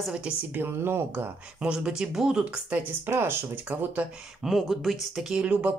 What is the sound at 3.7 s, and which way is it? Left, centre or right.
Speech, right.